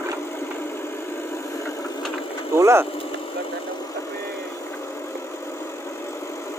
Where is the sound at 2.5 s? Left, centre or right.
Right.